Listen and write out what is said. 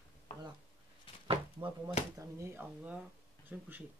Voilà. Moi, pour moi, c'est terminé. Au revoir. Je vais me coucher.